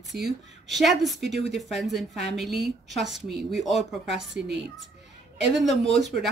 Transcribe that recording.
You share this video with your friends and family. Trust me, we all procrastinate. Even the most productive.